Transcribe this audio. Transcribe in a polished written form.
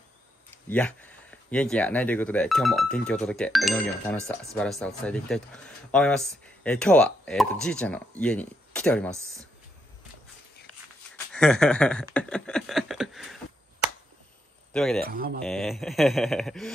いや、元気がないということで、今日も元気を届け、農業の楽しさ、素晴らしさを伝えていきたいと思います。今日は、じいちゃんの家に来ております。というわけで、